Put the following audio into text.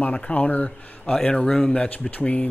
On a counter in a room that's between